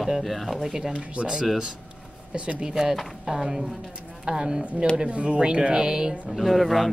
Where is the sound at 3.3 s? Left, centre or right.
Centre.